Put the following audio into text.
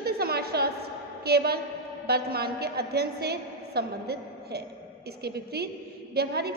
समाजशास्त्र केवल वर्तमान के अध्ययन से संबंधित है। इसके विपरीत व्यवहारिक।